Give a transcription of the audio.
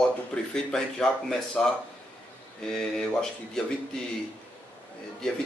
Do prefeito para a gente já começar, eu acho que dia 20.